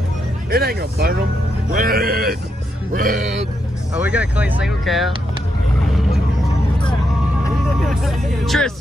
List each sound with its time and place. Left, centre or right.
0.5 s speech: right
3.9 s speech: centre
7.8 s speech: centre